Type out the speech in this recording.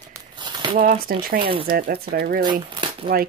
Lost in Transit. That's what I really like.